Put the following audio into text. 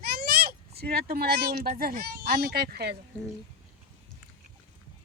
शिळा तुम्हाला देऊन बस झाले, आम्ही काय खायचं?